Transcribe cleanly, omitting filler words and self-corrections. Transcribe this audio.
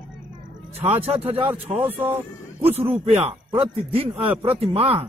66,600 कुछ रुपया प्रतिदिन प्रति माह।